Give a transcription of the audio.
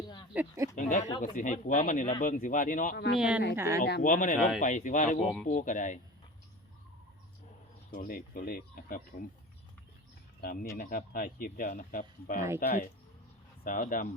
จังได๋กูก็สิให้ผัวมันนี่ละเบิ่งสิว่าดิเนาะ แม่นค่ะ เอาผัวมันนี่ลงไปสิว่าได้ ครับผม บ่ปู่ก็ได้ ตัวเลข ตัวเลขนะครับผม ตามนี้นะครับ ถ่ายคลิปแล้วนะครับ บ่าวใต้ สาวดำ